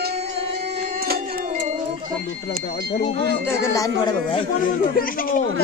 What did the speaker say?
Line बड़ा।